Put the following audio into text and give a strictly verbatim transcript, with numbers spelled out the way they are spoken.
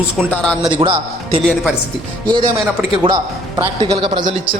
చూసుకుంటారా అన్నది కూడా తెలియని పరిస్థితి. ఏదేమైనప్పటికీ కూడా ప్రాక్టికల్గా ప్రజలు ఇచ్చిన.